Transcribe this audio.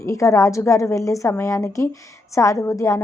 ఇక రాజుగారు వెళ్ళే సమయానికి సాధువు ధ్యానం.